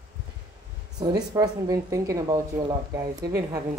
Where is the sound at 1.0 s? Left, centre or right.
Centre.